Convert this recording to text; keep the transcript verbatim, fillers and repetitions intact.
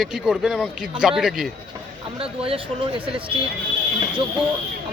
কি করবেন এবং কি দাবিটা কি? আমরা দু হাজার ষোলো এসএলএসটির যোগ্য।